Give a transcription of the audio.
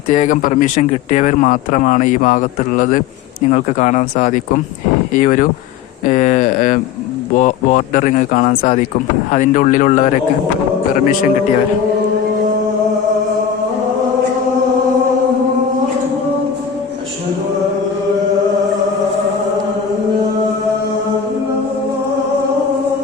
പ്രത്യേകം പെർമിഷൻ കിട്ടിയവർ മാത്രമാണ് ഈ ഭാഗത്തുള്ളത്. നിങ്ങൾക്ക് കാണാൻ സാധിക്കും. ഈ ഒരു ബോർഡർ നിങ്ങൾക്ക് കാണാൻ സാധിക്കും. അതിന്റെ ഉള്ളിലുള്ളവരൊക്കെ പെർമിഷൻ കിട്ടിയവർ.